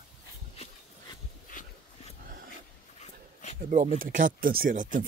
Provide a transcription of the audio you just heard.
Det är bra om inte katten ser att den